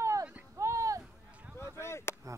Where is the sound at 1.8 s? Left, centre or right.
Left.